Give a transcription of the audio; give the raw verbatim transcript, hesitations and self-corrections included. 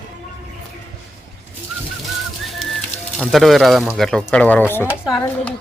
అంతటి పోయి రాదమ్మా, గట్ల ఒక్కడ వర వస్తుంది. స్నానం చేసి.